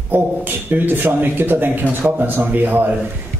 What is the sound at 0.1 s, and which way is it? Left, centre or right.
Speech, right.